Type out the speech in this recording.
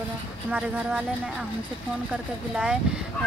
हमारे घर वाले ने हमसे फ़ोन करके बुलाए।